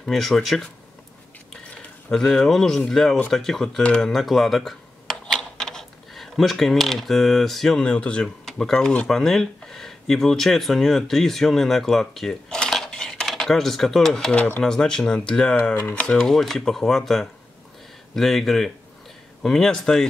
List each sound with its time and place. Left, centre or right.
0.0 s speech: centre
2.3 s speech: centre